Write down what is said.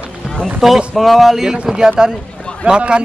Untuk mengawali kegiatan makan.